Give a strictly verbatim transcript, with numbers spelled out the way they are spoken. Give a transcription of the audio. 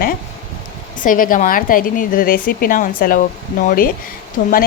So ಇವಾಗ ಮಾಡ್ತಾಯಿದ್ದೀನಿ. ಇದ್ರ ರೆಸಿಪಿನ ಒಂದು ಸಲ ನೋಡಿ, ತುಂಬಾ.